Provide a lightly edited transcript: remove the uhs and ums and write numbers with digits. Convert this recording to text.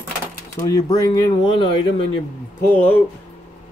So you bring in one item and you pull out.